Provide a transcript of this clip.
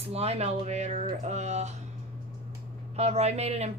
Slime elevator. However, I made an